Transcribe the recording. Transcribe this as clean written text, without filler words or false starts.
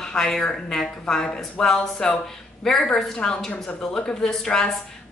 Higher neck vibe as well. So very versatile in terms of the look of this dress.